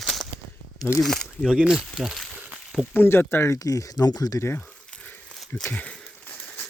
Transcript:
여기는 복분자 딸기 넝쿨들이에요. 이렇게.